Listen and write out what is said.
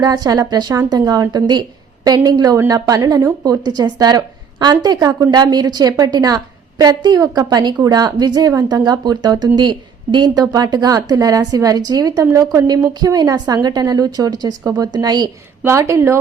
చాలా ప్రశాంతంగా ఉంటుంది. పెండింగ్లో ఉన్న పనులను పూర్తి చేస్తారు. అంతేకాకుండా మీరు చేపట్టిన ప్రతి ఒక్క పని కూడా విజయవంతంగా పూర్తవుతుంది. దీంతో పాటుగా తులారాశి వారి జీవితంలో కొన్ని ముఖ్యమైన సంఘటనలు చోటు చేసుకోబోతున్నాయి. వాటిల్లో